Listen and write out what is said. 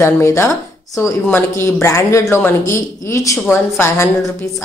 దాని మీద. సో ఇవి మనకి బ్రాండెడ్లో మనకి each one 500 rupees.